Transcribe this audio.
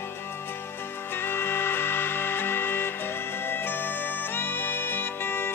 (no speech)